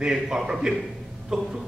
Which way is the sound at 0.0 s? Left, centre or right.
Centre.